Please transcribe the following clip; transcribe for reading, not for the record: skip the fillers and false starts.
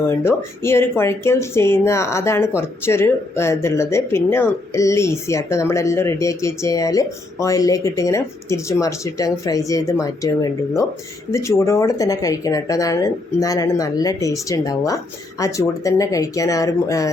വേണ്ടൂ. ഈ ഒരു കുഴയ്ക്കൽ ചെയ്യുന്ന അതാണ് കുറച്ചൊരു ഇതുള്ളത്. പിന്നെ എല്ലാം ഈസി ആട്ടോ. നമ്മളെല്ലാം റെഡിയാക്കി വെച്ച് കഴിഞ്ഞാൽ ഓയിലിലേക്ക് ഇട്ടിങ്ങനെ തിരിച്ച് മറിച്ചിട്ട് അങ്ങ് ഫ്രൈ ചെയ്ത് മാറ്റുകയേ വേണ്ടുള്ളൂ. ഇത് ചൂടോടെ തന്നെ കഴിക്കണം കേട്ടോ. എന്നാലാണ് നല്ല ടേസ്റ്റ് ഉണ്ടാവുക. ആ ചൂട് തന്നെ കഴിക്കാൻ ആ ഒരു